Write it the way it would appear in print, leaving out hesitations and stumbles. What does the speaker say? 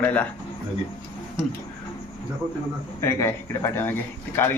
काढायला. हे काय इकडे पाठीमागे ते काल.